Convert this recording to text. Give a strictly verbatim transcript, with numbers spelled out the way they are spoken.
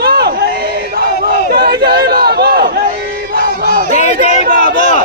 జై జై బాబు.